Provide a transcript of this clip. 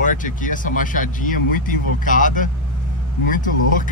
Forte aqui, essa machadinha muito invocada, muito louca.